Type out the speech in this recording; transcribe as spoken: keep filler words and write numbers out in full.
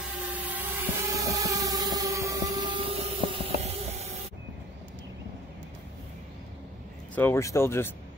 So we're still just